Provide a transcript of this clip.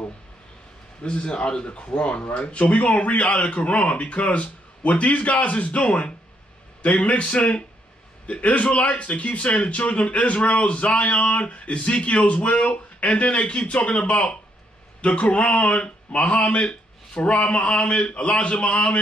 This isn't out of the Quran, right? So we're going to read out of the Quran because what these guys is doing, they mixing the Israelites, they keep saying the children of Israel, Zion, Ezekiel's will, and then they keep talking about the Quran, Muhammad, Farad Muhammad, Elijah Muhammad.